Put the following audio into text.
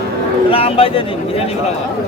আম বাইতে দিন, বিরিয়ানি।